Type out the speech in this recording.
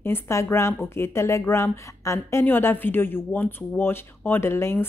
Instagram, okay, Telegram, and any other video you want to watch. All the links.